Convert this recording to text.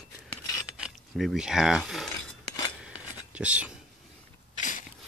Maybe half. Just.